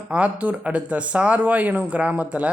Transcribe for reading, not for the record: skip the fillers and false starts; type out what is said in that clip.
ஆத்தூர் அடுத்த சார்வாய் எனும் கிராமத்தில்.